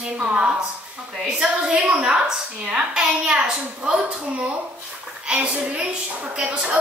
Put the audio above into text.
Helemaal nat. Oké. Dus dat was helemaal nat. Ja. En ja, zijn broodtrommel en zijn lunchpakket was ook.